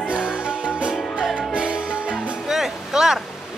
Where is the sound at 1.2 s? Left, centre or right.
Centre.